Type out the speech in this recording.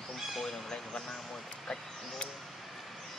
គុំភួយនៅកន្លែងវណ្ណាមួយកាច់យល់។